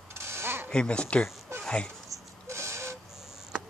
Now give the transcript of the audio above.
Hey, mister. Hi.